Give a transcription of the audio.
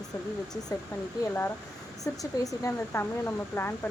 சொல்லி வச்சு செட் பண்ணிவிட்டு எல்லாரும் சிரித்து பேசிட்டு அந்த தமிழை நம்ம பிளான்.